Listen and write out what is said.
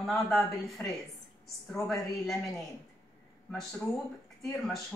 ليموناضة بالفريز، strawberry lemonade، مشروب كتير مشهور.